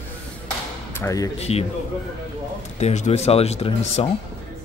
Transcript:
Aí aqui tem as duas salas de transmissão.